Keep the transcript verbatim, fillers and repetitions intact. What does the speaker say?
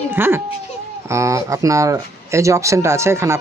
হ্যাঁ, আপনার এই যে অপশানটা আছে এখানে।